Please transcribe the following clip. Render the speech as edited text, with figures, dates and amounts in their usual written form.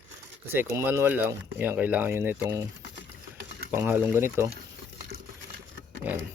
Kasi kung manual lang, ayan, kailangan nyo na itong panghalong ganito. Ayan.